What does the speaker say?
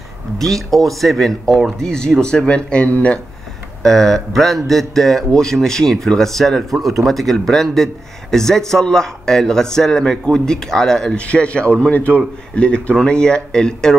D07 or D07 in branded washing machine، في الغسالة ال full automatic ال branded. إزاي تصلح الغسالة لما يكون ديك على الشاشة أو ال monitor الإلكترونية ال error؟